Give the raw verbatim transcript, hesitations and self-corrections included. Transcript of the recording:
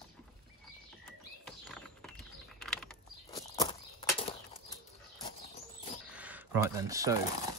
Right then, so